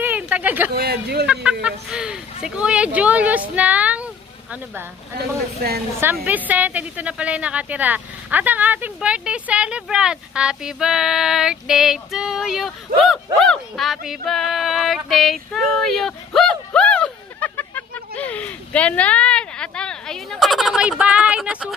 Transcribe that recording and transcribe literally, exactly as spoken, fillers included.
Taga Kuya Julius. Si Kuya Julius ng ano ba? Ano San Vicente. San Vicente, dito na pala yung nakatira. At ang ating birthday celebrant, happy birthday to you. Woo! Woo! Happy birthday to you. Woo! Woo! Ganon. At ang, ayun ang kanyang may bahay na super.